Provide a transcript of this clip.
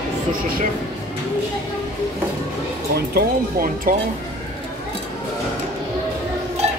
Суши-шеф. Понтон, понтон.